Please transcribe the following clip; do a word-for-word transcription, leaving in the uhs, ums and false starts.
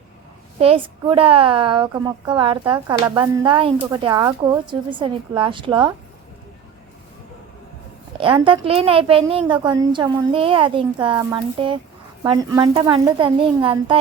Face కూడా ఒక మొక్క వాడతా, కలబంద, ఇంకొకటి ఆకు చూపిస్తాను మీకు లాస్ట్లో. అంతా క్లీన్ అయిపోయింది, ఇంకా కొంచెం ఉంది, అది ఇంకా మంటే మంట మండుతుంది. ఇంకా అంతా.